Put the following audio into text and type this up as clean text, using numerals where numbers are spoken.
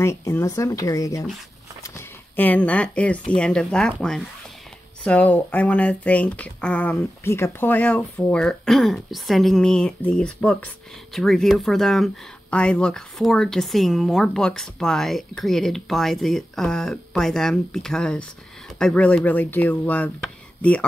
Night in the Cemetery again. And that is the end of that one. So I want to thank Pikapoyo for sending me these books to review for them. I look forward to seeing more books created by them, because I really, really do love the